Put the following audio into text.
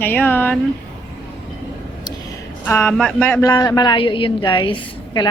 Ngayon. Malayo yun, guys. Kailangan